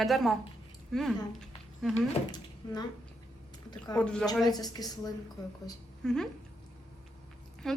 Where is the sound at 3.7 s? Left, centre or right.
Centre.